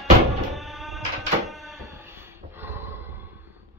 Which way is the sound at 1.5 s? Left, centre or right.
Centre.